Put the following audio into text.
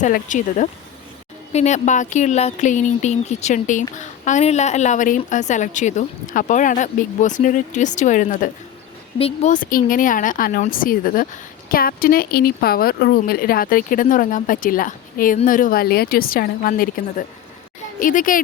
Select ചെയ്തത്. പിന്നെ ബാക്കിയുള്ള cleaning team, kitchen team, അങ്ങനെയുള്ള എല്ലാവരെയും സെലക്ട് ചെയ്തു. അപ്പോഴാണ് ബിഗ് ബോസിന്റെ ഒരു ട്വിസ്റ്റ് വരുന്നത്. ബിഗ് ബോസ് ഇങ്ങനെയാണ് അനൗൺസ് ചെയ്തത്: ക്യാപ്റ്റന് ഇനി പവർ റൂമിൽ രാത്രി കിടന്നുറങ്ങാൻ പറ്റില്ല എന്നൊരു വലിയ ട്വിസ്റ്റാണ് വന്നിരിക്കുന്നത്. ഇത്.